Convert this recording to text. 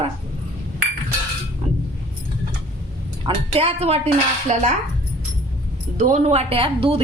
आणि त्याच वाटीनं आपल्याला 2 वाट्या दूध.